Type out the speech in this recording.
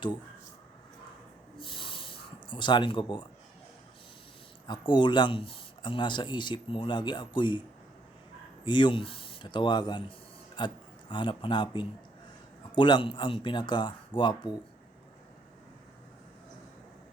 Usalin ko po. Ako lang ang nasa isip mo, lagi ako'y iyong tatawagan at hanap-hanapin. Ako lang ang pinakagwapo.